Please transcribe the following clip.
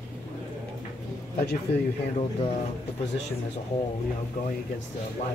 How'd you feel you handled the position as a whole, going against the